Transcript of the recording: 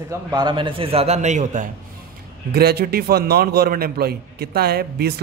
कम 12 महीने से ज़्यादा नहीं होता है। Gratuity for non government employee कितना है? 20।